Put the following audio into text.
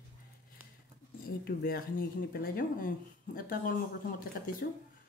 এইটো বেয়াখিনি এইখিনি পেলাই দিওঁ। এটা কল মই প্ৰথমতে কাটিছোঁ।